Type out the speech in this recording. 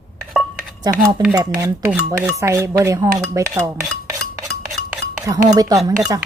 จะห่อเป็นแบบแหนมตุ่มบ่ได้ใส่บ่ได้ห่อใบตอง ถ้าห่อใบตองมันก็จะ